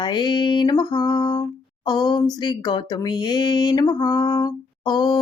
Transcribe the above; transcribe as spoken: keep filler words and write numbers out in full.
નમઃ. ઓમ શ્રી ગૌતમીએ નમઃ. ઓમ.